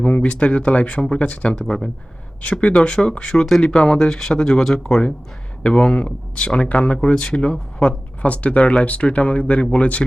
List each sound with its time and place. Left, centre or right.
0.0 s speech: left
1.6 s speech: centre
2.4 s speech: left; by 5.0 s centre
5.6 s speech: left